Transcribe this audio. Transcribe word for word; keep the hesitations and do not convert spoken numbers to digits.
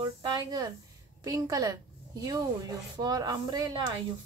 Tiger, pink color. U, U for umbrella, U.